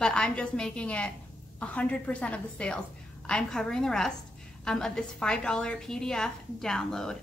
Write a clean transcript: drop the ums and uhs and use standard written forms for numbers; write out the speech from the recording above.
But I'm just making it 100% of the sales. I'm covering the rest of this $5 PDF download.